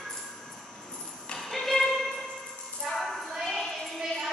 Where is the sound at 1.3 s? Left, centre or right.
Centre.